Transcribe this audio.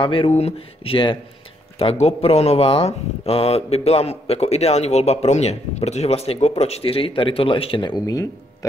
Závěrům, že ta GoPro nová by byla jako ideální volba pro mě, protože vlastně GoPro 4 tady tohle ještě neumí.